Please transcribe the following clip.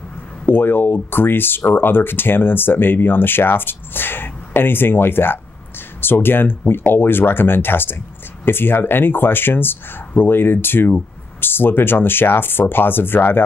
oil, grease, or other contaminants that may be on the shaft, anything like that. So again, we always recommend testing. If you have any questions related to slippage on the shaft for a positive drive